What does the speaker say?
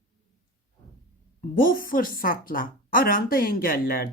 Bu fırsatla aranda engeller.